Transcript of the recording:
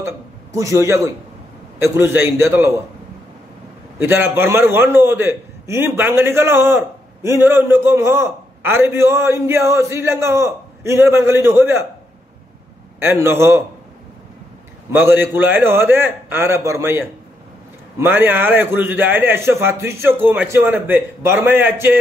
kúci ói zagói. Ekule zaiyum de tolla. Ítara Bormar uán no de. Iín Bangali kiyólla hoór? Iínoré oinno koum hoó, Arobi hoó, India hoó, Sri Lanka hoó, iínoré Bangali no hoiba. En no hoó. Mogor ekule aile hoó de, añára Bormaiya. Mani añára ekule zodi aile 135 koum aiccé mane Bormaiya aiccé.